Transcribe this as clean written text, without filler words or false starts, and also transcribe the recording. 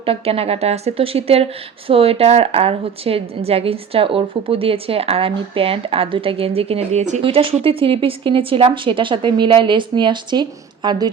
কেনাকাটা আছে। তো শীতের সোয়েটার আর হচ্ছে জ্যাগিংসটা ওর ফুপু দিয়েছে, আর আমি প্যান্ট আর দুইটা গেঞ্জি কিনে দিয়েছি। দুইটা সুতি থ্রি পিস কিনেছিলাম, সেটার সাথে মিলায় লেস নিয়ে আসছি। আর দুইটা।